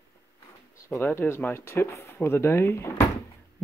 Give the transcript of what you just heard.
So that is my tip for the day.